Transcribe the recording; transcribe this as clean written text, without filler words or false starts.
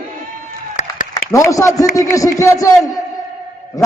নওশাদ সিদ্দিকী শিখিয়েছেন।